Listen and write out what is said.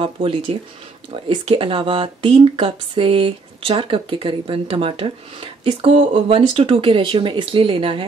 आप वो लीजिए। इसके अलावा 3 कप से 4 कप के करीबन टमाटर। इसको 1:2 के रेशियो में इसलिए लेना है।